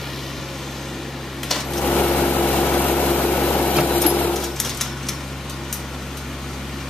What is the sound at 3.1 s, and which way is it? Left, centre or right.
Vehicle, left.